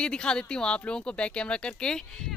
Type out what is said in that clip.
ये दिखा देती हूँ आप लोगों को बैक कैमरा करके।